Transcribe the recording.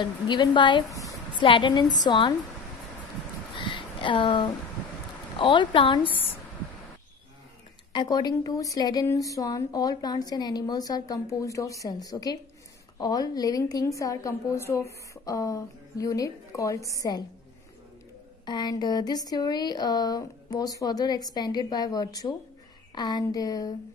Given by Schleiden and Schwann. All plants, according to Schleiden and Schwann, all plants and animals are composed of cells. Okay, all living things are composed of a unit called cell. And this theory was further expanded by Virchow, and